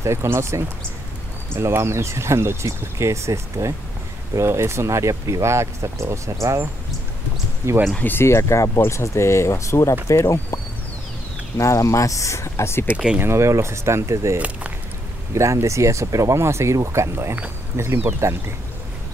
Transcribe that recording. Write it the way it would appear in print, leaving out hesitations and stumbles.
Ustedes conocen, me lo van mencionando, chicos, qué es esto, ¿eh? Pero es un área privada que está todo cerrado. Y bueno, y sí, acá bolsas de basura, pero nada más así pequeña. No veo los estantes de grandes y eso, pero vamos a seguir buscando, ¿eh? Es lo importante.